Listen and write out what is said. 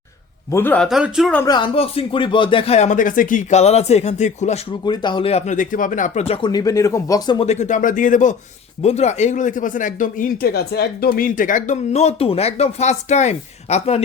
বন্ধুরা, তাহলে চলুন আমরা আনবক্সিং করি, দেখাই আমাদের কাছে কি কালার আছে। এখান থেকে খোলা শুরু করি, তাহলে আপনারা দেখতে পাবেন। আপনারা যখন নেবেন এরকম বক্সের মধ্যে কিন্তু আমরা দিয়ে দেবো। বন্ধুরা, এইগুলো দেখতে পাচ্ছেন একদম ইনটেক আছে, একদম ইনটেক, একদম নতুন, একদম ফার্স্ট টাইম আপনারা।